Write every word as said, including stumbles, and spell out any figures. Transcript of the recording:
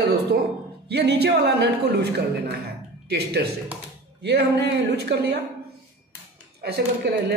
दोस्तों ये नीचे वाला नट को लूज कर लेना है टेस्टर से। ये हमने लूज कर लिया, ऐसे करके ले।